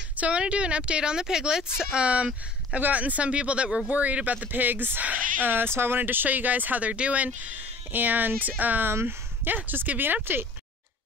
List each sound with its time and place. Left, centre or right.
0.2 s a woman's voice: right
2.8 s a woman's voice: right
3.9 s speech: right